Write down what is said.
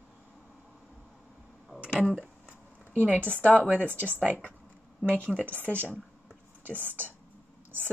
And, you know, to start with, it's just like making the decision, just